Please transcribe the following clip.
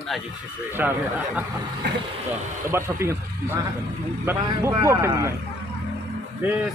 Sha. To bat shopping. Bat bu bu.